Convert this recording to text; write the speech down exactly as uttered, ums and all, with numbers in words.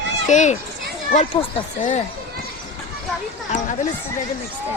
Şey, gol postası. Anladınız siz ne demek istedim.